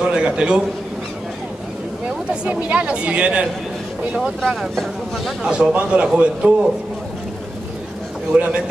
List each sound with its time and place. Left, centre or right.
0.0 s a sound: centre
2.4 s speech: centre
4.4 s speech: centre
5.5 s speech: centre
8.3 s speech: centre